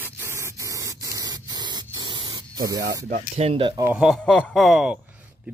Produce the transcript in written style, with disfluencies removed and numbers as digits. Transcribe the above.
They'll be out about 10 to, oh, ho, ho, ho. Be